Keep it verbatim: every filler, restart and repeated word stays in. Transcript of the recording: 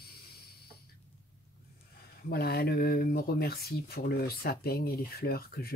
Voilà, elle me remercie pour le sapin et les fleurs que je